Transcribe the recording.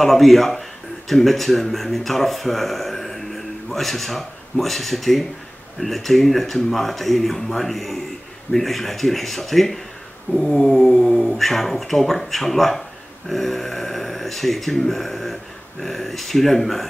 طلبية تمت من طرف المؤسسة، مؤسستين اللتين تم تعيينهما من أجل هذه الحصتين، وشهر أكتوبر إن شاء الله سيتم استلام.